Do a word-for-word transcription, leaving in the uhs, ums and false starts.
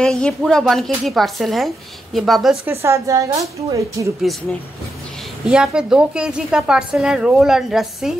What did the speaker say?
ये पूरा वन के जी पार्सल है, ये बबल्स के साथ जाएगा to eighty rupees में। यहाँ पे दो के जी का पार्सल है, रोल एंड रस्सी।